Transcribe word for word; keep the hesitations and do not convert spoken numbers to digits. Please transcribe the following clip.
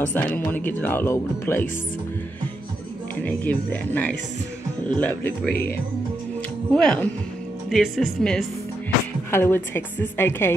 So I didn't want to get it all over the place. And they give that nice, lovely bread. Well, this is Miss Hollywood, Texas, aka.